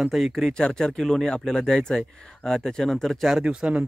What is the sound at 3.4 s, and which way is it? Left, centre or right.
Speech, centre.